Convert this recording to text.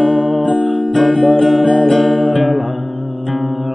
Ba la la la la.